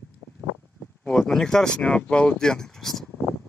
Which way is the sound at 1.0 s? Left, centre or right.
Centre.